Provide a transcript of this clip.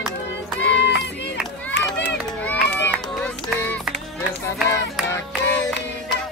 Você, nessa data querida.